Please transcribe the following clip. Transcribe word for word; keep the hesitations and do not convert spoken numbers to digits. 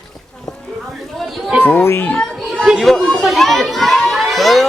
오이. 이거 뽑아주세요. 저요.